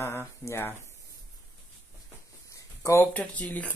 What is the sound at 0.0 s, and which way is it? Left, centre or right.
Speech, left.